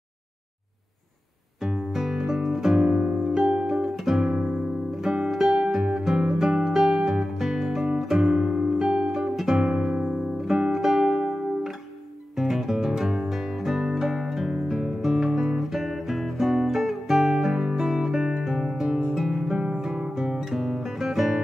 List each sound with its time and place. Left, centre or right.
1.6 s music: centre
4.3 s music: right
10.3 s music: centre
12.4 s music: centre
20.4 s guitar: centre